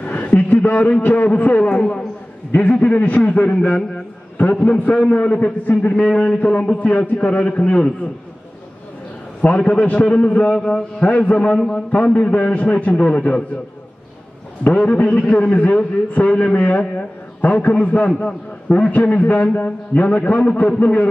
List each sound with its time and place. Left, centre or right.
0.0 s a sound: left
1.8 s a man's voice: centre
2.5 s a man's voice: left
5.1 s a man's voice: left
9.6 s a man's voice: left
10.5 s a man's voice: centre
11.1 s a man's voice: left
11.5 s a man's voice: centre
14.9 s a man's voice: left
16.1 s a man's voice: left